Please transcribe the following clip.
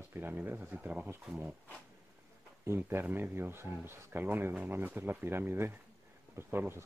Pirámides, así trabajos como intermedios en los escalones. Normalmente es la pirámide, pues todos los